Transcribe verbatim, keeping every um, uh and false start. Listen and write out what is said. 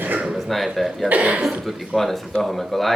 Ви знаєте, я дивлюся тут ікони Святого Миколая.